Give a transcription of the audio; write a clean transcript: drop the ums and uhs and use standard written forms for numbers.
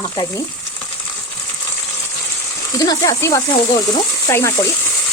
ಹಾಕ್ತಾ ಇದ್ದೀನಿ. ಇದನ್ನು ಅಷ್ಟೇ ಹಸಿ ವಾಸನೆ ಹೋಗೋವರೆಗೂ ಫ್ರೈ ಮಾಡ್ಕೊಳ್ಳಿ.